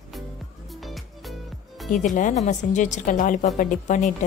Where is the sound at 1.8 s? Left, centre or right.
Left.